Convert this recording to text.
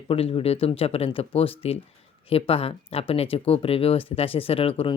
पुढील व्हिडिओ तुमच्यापर्यंत पोहोचतील. हे पहा, आपण याचे कोपरे व्यवस्थित असे सरळ करून.